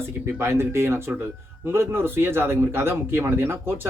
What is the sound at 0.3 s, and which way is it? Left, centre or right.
Speech, right.